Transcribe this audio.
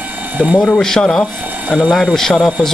The motor was shut off and the ladder was shut off as